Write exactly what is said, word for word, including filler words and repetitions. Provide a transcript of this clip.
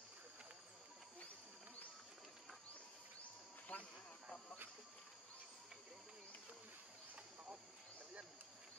ខ្លាំងណាស់តបលុក។